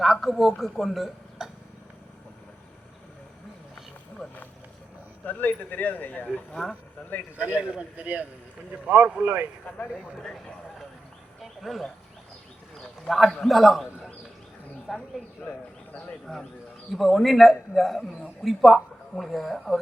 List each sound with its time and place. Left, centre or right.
0.0 s speech: centre
4.2 s a sound: centre
5.2 s speech: left
6.5 s speech: centre
7.3 s a man's voice: right
9.2 s a man's voice: right
9.7 s speech: left
11.3 s a sound: centre
13.5 s speech: centre
16.9 s speech: centre